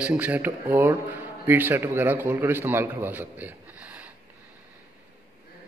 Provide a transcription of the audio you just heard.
Dressing set और पीठ set वगैरह खोल कर इस्तेमाल करवा सकते हैं।